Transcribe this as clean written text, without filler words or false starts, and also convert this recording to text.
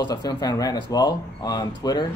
At Film Fan Rant as well on Twitter.